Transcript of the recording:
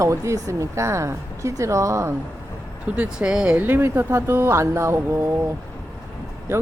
어디 있습니까? 키즈런 도대체 엘리베이터 타도 안 나오고.